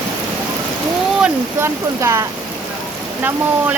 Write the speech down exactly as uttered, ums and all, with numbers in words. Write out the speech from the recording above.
พูนส่วนคุณกะ นะโม.